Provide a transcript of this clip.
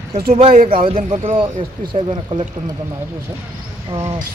કેશુભાઈ, એક આવેદનપત્ર એસપી સાહેબ અને કલેક્ટરને તમે આપ્યું છે.